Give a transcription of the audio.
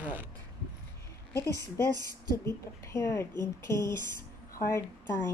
World. It is best to be prepared in case hard times.